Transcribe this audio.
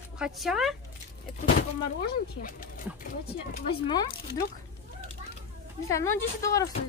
Хотя, это типа мороженки. Давайте возьмем, вдруг. Не знаю, ну 10 долларов.